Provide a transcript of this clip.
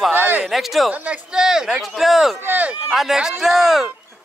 అది next next next.